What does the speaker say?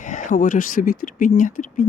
Говориш собі терпіння, терпіння.